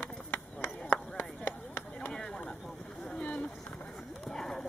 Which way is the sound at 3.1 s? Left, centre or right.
Left.